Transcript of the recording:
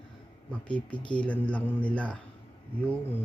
Mapipigilan lang nila yung